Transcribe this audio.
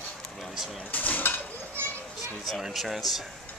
Really swing it. Just need some insurance.